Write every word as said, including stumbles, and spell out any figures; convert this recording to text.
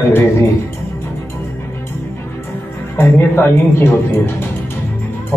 अंग्रेजी। अहमियत तालीम की होती है।